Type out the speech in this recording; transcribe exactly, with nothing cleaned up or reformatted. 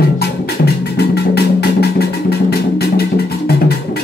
(no speech)